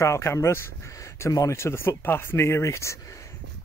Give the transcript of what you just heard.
Trail cameras to monitor the footpath near it.